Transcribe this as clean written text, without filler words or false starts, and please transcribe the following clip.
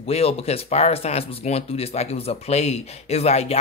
Well, because fire signs was going through this like it was a plague. It's like